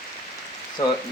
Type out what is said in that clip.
So